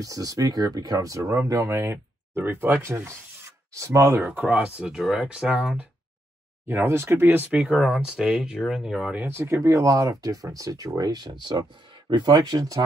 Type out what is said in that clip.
The speaker, it becomes the room domain. The reflections smother across the direct sound. You know, this could be a speaker on stage, you're in the audience. It could be a lot of different situations. So reflection.